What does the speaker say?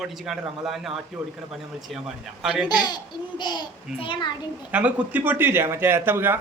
പൊട്ടിച്ച് റമദാനിനെ ആട്ടി ഓടിക്കണ പണി നമ്മൾ ചെയ്യാൻ പാടില്ല. അറിയട്ടെ? നമ്മൾ കുത്തിപ്പൊട്ടിയില്ലേ മറ്റേ ഏത്തവുക.